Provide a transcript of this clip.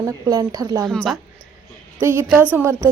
Plan ठरला आमचा. तर इथं समर्थ.